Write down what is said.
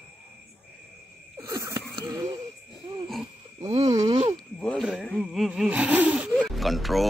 बोल रहे। Control.